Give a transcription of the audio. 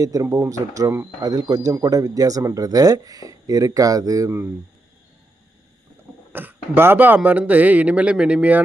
திரும்பவும் சுற்றும். அதில் கொஞ்சம் கூட வித்தியாசம்ன்றது இருக்காது. பாபா அமர்ந்து இனிமேலும் இனிமையான.